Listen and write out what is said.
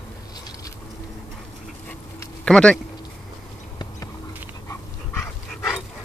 Come on, Tank.